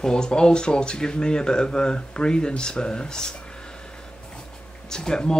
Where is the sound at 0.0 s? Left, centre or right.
Left.